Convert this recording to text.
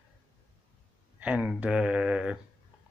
And.